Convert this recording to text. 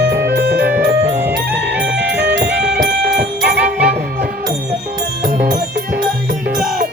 வரும் பக்தருக்கெல்லாம் காட்சியை தருகின்றார்.